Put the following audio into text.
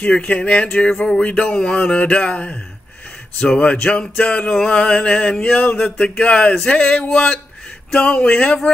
Here can't enter, for we don't want to die. So I jumped out of line and yelled at the guys, hey, what? Don't we have